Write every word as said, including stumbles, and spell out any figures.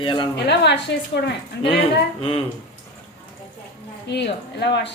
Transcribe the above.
ఇలా వాష్ చేసుకోవడమే అంతే కదా. ఉమ్. ఇగో ఇలా వాష్.